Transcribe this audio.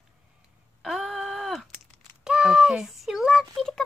Ah! Okay. Guys, you love me to come.